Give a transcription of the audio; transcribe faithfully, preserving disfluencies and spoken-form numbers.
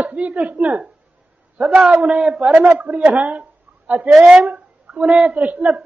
श्री कृष्ण सदा उन्हें परम प्रिय हैं, अतएव उन्हें कृष्ण।